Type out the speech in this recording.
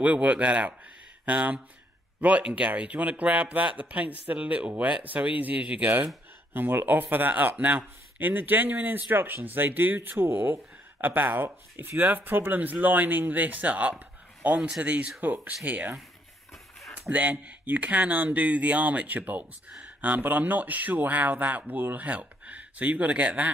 We'll work that out. Right, and Gary, do you want to grab that? The paint's still a little wet, so easy as you go. And we'll offer that up. Now, in the genuine instructions, they do talk about if you have problems lining this up onto these hooks here, then you can undo the armature bolts. But I'm not sure how that will help. So you've got to get that.